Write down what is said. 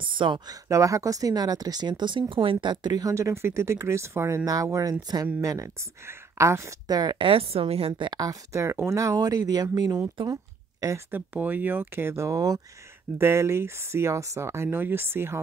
So, lo vas a cocinar a 350, 350 degrees for an hour and 10 minutes. After eso, mi gente, after una hora y 10 minutos, este pollo quedó delicioso. I know you see how